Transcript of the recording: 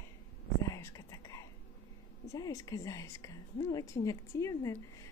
Заюшка такая. Заюшка, заюшка. Ну, очень активная.